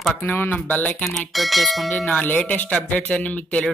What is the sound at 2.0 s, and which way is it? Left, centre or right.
A man's voice, left.